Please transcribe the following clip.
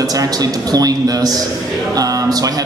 That's actually deploying this. So I had